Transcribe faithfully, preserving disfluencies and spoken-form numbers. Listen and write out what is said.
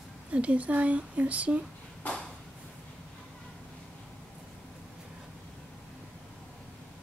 The design, you see.